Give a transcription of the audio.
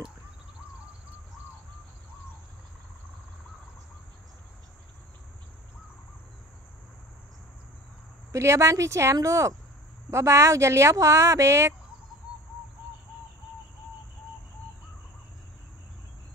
ไปเลี้ยวบ้านพี่แชมป์ลูก เบาๆอย่าเลี้ยวพอเบรก